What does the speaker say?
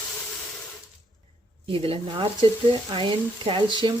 இதில் நார்ச்சத்து, iron, calcium,